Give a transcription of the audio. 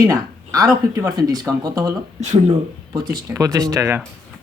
না, আরও 50% ডিসকাউন্ট কত হলো? 0। 25 টাকা। 25 টাকা।